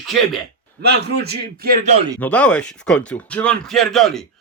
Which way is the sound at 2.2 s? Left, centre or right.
Centre.